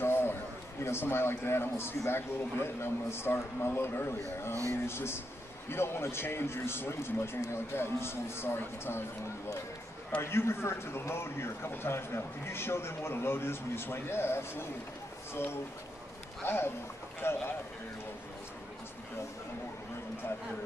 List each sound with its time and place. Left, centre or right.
0.0 s a sound: left
0.8 s a man's voice: left
10.2 s a man's voice: left
16.4 s a man's voice: left